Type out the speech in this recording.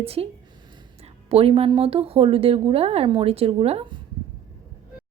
পরিমাণ মতো হলুদের গুঁড়া আর মরিচের গুঁড়া।